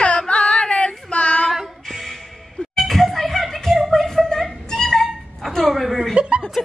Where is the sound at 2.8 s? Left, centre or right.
Centre.